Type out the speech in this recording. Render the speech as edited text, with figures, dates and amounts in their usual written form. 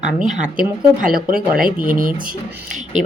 আমি হাতে মুখেও ভালো করে গলায় দিয়ে নিয়েছি।